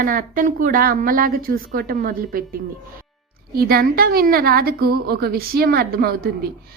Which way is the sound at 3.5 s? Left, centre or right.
Right.